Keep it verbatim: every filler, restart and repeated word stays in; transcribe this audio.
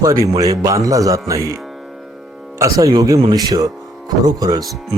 उपाधीमुळे बांधला जात नाही. असा योगी मनुष्य खरोखरच.